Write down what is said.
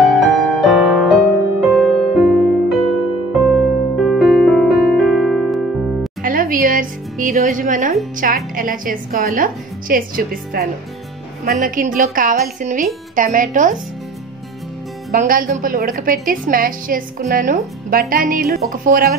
Hello viewers, ఈరోజు మనం chat ఎలా చేసుకోవాలో చేసి చూపిస్తాను. మనకి ఇందులో కావాల్సినవి టమాటోస్, బంగాళదుంపలు ఉడకపెట్టి స్మాష్ చేసుకున్నాను, బఠానీలు ఒక 4 అవర్స్.